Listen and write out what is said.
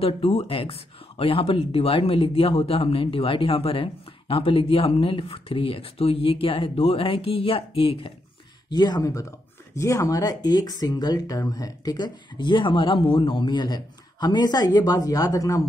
2x और यहाँ पर डिवाइड में लिख दिया होता हमने, डिवाइड यहाँ पर है, यहाँ पर लिख दिया हमने 3x, तो ये क्या है, 2 है कि या 1 है, ये हमें बताओ। ये हमारा एक सिंगल टर्म है, ठीक है, ये हमारा मोनोमियल है। हमेशा ये बात याद रखना,